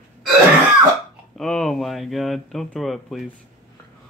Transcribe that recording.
Oh my god. Don't throw up, please.